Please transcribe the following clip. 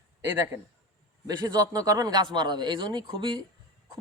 এই দেখেন, বেশি যত্ন করবেন গাছ মারা যাবে। এই জন্যই খুবই খুব।